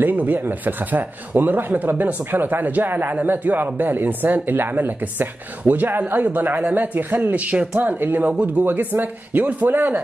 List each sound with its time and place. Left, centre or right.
0.0 s speech: right